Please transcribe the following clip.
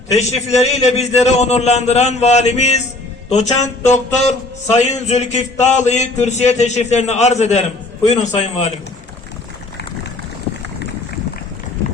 Teşrifleriyle bizleri onurlandıran valimiz Doçent Doktor Sayın Zülkif Dağlı'yı kürsüye teşriflerini arz ederim. Buyurun Sayın Valim.